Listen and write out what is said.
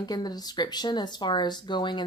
In the description as far as going and